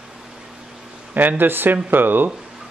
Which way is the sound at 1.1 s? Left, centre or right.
Right.